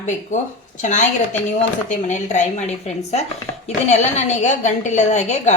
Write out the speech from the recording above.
ಬೇಕು, ಚೆನ್ನಾಗಿರುತ್ತೆ. ನೀವು ಒಂದ್ಸತಿ ಮನೇಲಿ ಟ್ರೈ ಮಾಡಿ ಫ್ರೆಂಡ್ಸ. ಇದನ್ನೆಲ್ಲ ನಾನೀಗ ಗಂಟಿಲ್ಲದ ಹಾಗೆ.